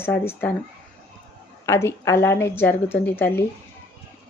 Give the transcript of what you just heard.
ప్రసాదిస్తాను. అది అలానే జరుగుతుంది తల్లి.